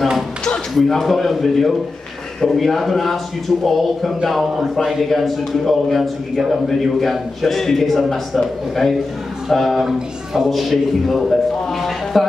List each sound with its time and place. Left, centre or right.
0.7 s a man's voice: centre
9.8 s speech: centre
10.5 s a man's voice: centre